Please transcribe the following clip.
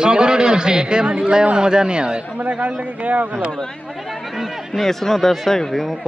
देखे मजा नहीं आवे। नहीं इसनो दर्शक भी।